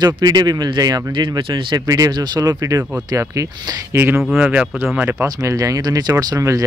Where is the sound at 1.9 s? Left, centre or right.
Right.